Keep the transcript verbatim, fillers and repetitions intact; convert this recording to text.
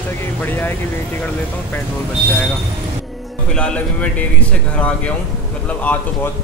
कि बढ़िया है कि वेट ही कर लेता हूँ, पेट्रोल बच जाएगा। फिलहाल अभी मैं डेयरी से घर आ गया हूँ, मतलब आ तो बहुत।